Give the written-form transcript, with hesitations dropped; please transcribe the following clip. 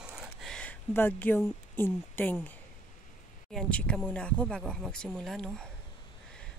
Bagyong Enteng. Yan, chika muna ako bago ako magsimula, no?